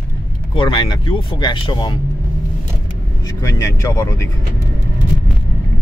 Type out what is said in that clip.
Kormánynak jó fogása van, és könnyen csavarodik.